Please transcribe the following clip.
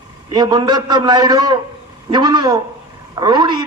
ಈ ಮುನಿರತ್ನಂ ನಾಯ್ಡು ಇವನು ರೌಡಿ.